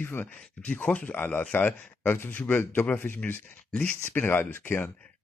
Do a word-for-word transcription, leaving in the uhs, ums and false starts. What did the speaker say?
Die Kosmos-Alarzahl, Gravitationshyper Dopplerfläche minus Lichtspinradiuskern.